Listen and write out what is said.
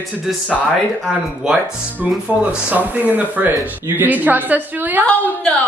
To decide on what spoonful of something in the fridge you get to eat. You trust us, Julia? Oh no!